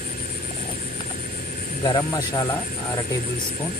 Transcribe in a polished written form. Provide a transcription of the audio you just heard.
Garam masala అర table spoon.